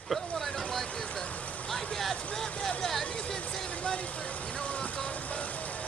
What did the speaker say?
The other one I don't like is that my dad's blah, blah, blah, and he's been saving money for, you know what I'm talking about?